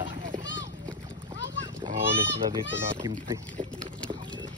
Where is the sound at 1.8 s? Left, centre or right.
Centre.